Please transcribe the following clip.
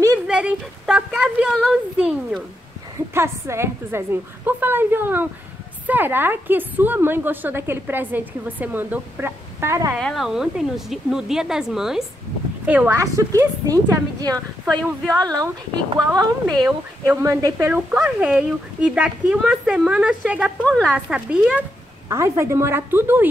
Me verem tocar violãozinho. Tá certo, Zezinho. Por falar em violão, será que sua mãe gostou daquele presente que você mandou para ela ontem, no Dia das Mães? Eu acho que sim, tia Midian. Foi um violão igual ao meu. Eu mandei pelo correio e daqui uma semana chega por lá, sabia? Ai, vai demorar tudo